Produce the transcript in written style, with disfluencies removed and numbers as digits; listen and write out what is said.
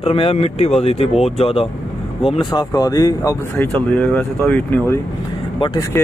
में मिट्टी भरी थी बहुत ज़्यादा, वो हमने साफ करा दी, अब सही चल रही है। वैसे तो अभी हीट नहीं हो रही, बट इसके।